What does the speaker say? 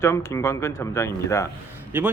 김광근 점장입니다. 이번